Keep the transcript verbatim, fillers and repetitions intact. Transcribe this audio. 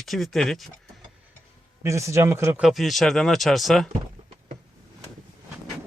Kilitledik. Birisi camı kırıp kapıyı içeriden açarsa.